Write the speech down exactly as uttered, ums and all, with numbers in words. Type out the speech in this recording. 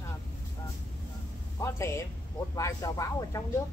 À, à, có thể một vài tờ báo ở trong nước.